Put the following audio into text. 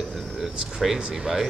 It's crazy, right?